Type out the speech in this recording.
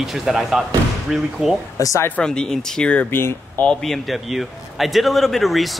Features that I thought were really cool. Aside from the interior being all BMW, I did a little bit of research.